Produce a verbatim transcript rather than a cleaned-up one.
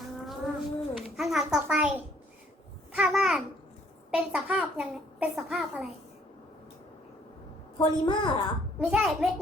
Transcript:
อืม คำถามต่อไป ผ้าม่านเป็นสภาพยังไงเป็นสภาพอะไร โพลิเมอร์เหรอ ไม่ใช่ไม่